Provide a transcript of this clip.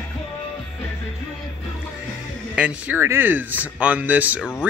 And here it is on this